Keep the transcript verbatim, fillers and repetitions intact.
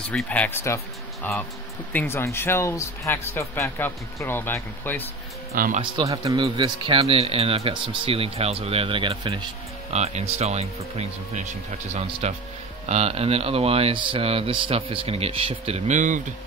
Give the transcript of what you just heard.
Repack stuff, uh, put things on shelves, pack stuff back up, and put it all back in place. Um, I still have to move this cabinet, and I've got some ceiling tiles over there that I gotta finish uh, installing for putting some finishing touches on stuff. Uh, and then otherwise, uh, this stuff is gonna get shifted and moved.